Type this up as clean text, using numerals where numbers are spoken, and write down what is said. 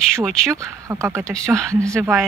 Счетчик, как это все называется.